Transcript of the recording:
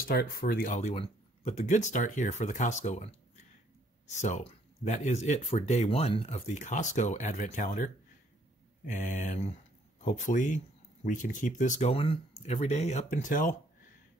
Start for the Aldi one, but the good start here for the Costco one. So that is it for day one of the Costco Advent Calendar. And hopefully we can keep this going every day up until